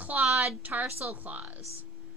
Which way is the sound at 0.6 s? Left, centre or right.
Right.